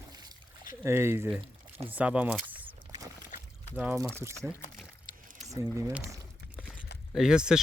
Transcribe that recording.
এই যে জাবা মাছ, জাবা মাছ উঠছে, চিংড়ি মাছ। এই হচ্ছে।